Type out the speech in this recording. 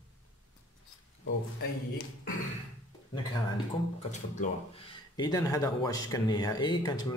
او اي نكهة عندكم كتفضلوها. إذا هذا هو الشكل النهائي. كنتمنى.